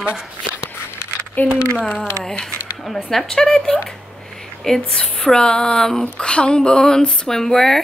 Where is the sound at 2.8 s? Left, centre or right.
Centre.